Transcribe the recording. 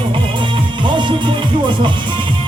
멋있게 키워서.